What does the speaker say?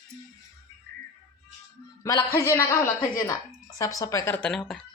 मला खजिना गावला, खजिना. साफसफाई करताना हो का.